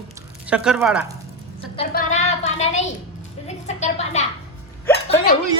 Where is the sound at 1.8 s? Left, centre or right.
Centre.